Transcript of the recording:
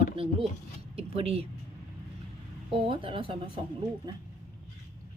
ดหนึ่งลูกอิ่มพอดี โอ้แต่เราใส่มาสองลูกนะ